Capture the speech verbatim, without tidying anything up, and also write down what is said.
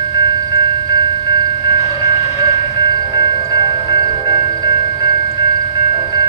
(no speech)